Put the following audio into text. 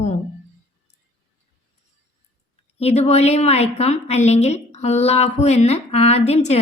ഇതുപോലെയും വായിക്കാം, അല്ലെങ്കിൽ അള്ളാഹു എന്ന് ആദ്യം.